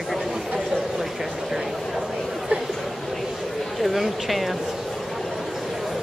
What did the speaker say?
Give him a chance.